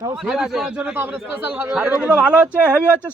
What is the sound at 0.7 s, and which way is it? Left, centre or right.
Speech, right.